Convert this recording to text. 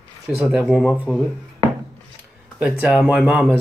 Just let that warm up for a little bit. But my mum has